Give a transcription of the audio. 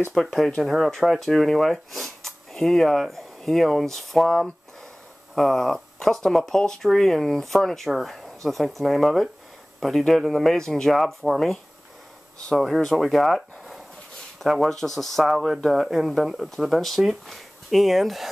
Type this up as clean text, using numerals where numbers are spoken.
Facebook page in here. I'll try to anyway. He owns Flaum Custom Upholstery and Furniture is I think the name of it. But he did an amazing job for me. So here's what we got. That was just a solid end to the bench seat. And